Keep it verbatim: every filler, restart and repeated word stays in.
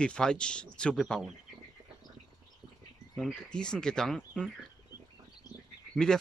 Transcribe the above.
Sie falsch zu bebauen. Und diesen Gedanken mit der